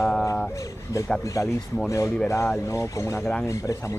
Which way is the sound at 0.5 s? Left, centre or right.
Left.